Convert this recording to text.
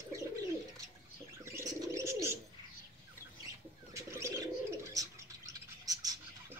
(no speech)